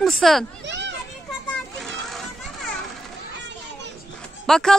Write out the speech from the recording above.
Mısın? Bakalım.